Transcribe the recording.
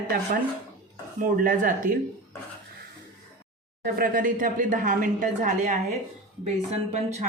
त्या पण मोडल्या जातील. अशा प्रकारे इथे आपली 10 मिनटं झाले आहेत. बेसन पण छान.